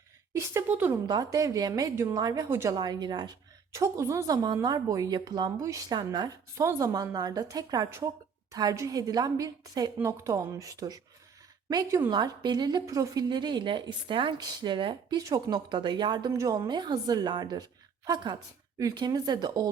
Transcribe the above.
İşte bu durumda devreye medyumlar ve hocalar girer. Çok uzun zamanlar boyu yapılan bu işlemler son zamanlarda tekrar çok tercih edilen bir nokta olmuştur. Medyumlar belirli profilleri ile isteyen kişilere birçok noktada yardımcı olmaya hazırlardır. Fakat ülkemizde de